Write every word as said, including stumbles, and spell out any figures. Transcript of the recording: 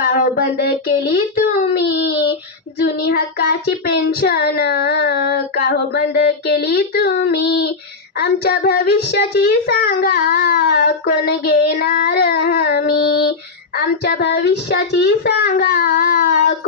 का हो बंद केली तुम्ही जुनी हक्काची पेन्शन? का हो बंद केली तुम्ही? आमच्या भविष्याची सांगा, कोण घेणार हमी? आमच्या भविष्याची सांगा.